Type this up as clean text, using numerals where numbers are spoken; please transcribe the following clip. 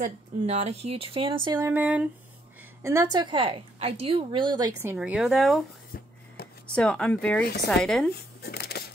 Not a huge fan of Sailor Moon, and that's okay. I do really like Sanrio though, so I'm very excited.